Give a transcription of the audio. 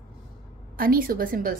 Ani Suba Symbol.